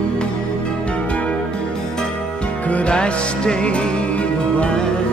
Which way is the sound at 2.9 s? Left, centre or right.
Left.